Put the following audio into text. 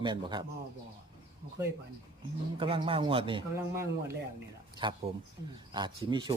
แม่นบ่ครับ บ่ บ่เคยฝัน กำลังมางวดนี่ กำลังมางวดแรกนี่ล่ะ ครับผม อาจสิมีโช